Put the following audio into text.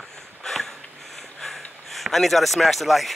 I need y'all to smash the like.